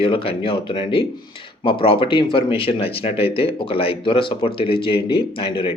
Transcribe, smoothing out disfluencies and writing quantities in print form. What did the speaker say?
వీడియోలో కంటిన్యూ అవుతుందండి. మా ప్రాపర్టీ ఇన్ఫర్మేషన్ నచ్చినట్టయితే ఒక లైక్ ద్వారా సపోర్ట్ తెలియజేయండి. అండ్.